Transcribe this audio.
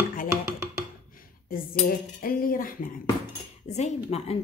على الزيت اللي راح نعمله. زي ما.